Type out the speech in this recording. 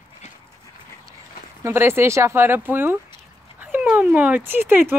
Nu vrei să ieși afară, puiu? Hai, mama, ce stai tu?